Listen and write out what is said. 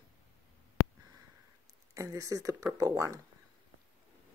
And this is the purple one.